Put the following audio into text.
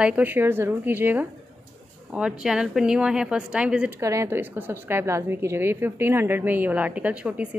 Like और share ज़रूर कीजिएगा और चैनल पर न्यू आए हैं, first time visit कर रहे हैं तो इसको सब्सक्राइब लाजमी कीजिएगा। ये 1500 में ये वाला आर्टिकल, छोटी सी।